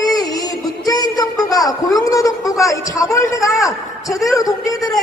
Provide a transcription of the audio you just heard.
이 문재인 정부가, 고용노동부가, 이 잡월드가 제대로 동지들의